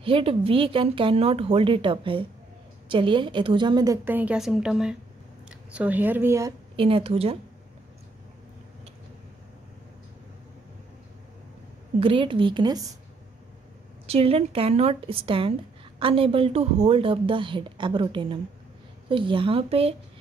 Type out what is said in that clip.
Head weak and can not hold it up है। चलिए एथुजा में देखते हैं क्या सिम्टम है। So here we are in Aethusa. Great weakness, children can not stand, unable to hold up the head, abrotanum. तो यहाँ पे